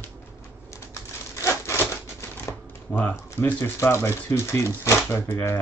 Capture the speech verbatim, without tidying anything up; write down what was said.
Wow. Missed your spot by two feet and still strike the guy out.